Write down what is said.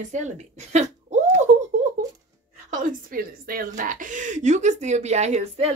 Celibate. Ooh, Holy Spirit says not. You can still be out here celibate.